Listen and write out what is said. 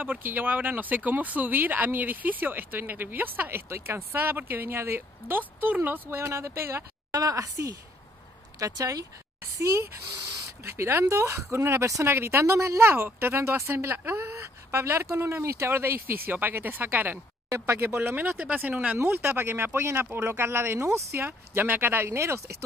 Porque yo ahora no sé cómo subir a mi edificio. Estoy nerviosa, estoy cansada porque venía de dos turnos, weona, de pega. Estaba así, ¿cachai? Así, respirando, con una persona gritándome al lado, tratando de hacerme la... para hablar con un administrador de edificio, para que te sacaran. Para que por lo menos te pasen una multa, para que me apoyen a colocar la denuncia. Llamé a Carabineros.